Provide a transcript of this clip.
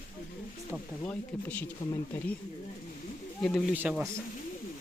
Ставте лайки, пишіть коментарі. Я дивлюся вас.